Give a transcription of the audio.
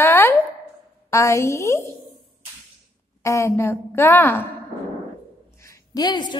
I ऐनका। Dear.